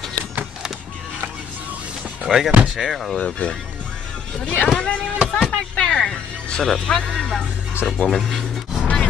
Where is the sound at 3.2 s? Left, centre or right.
Left.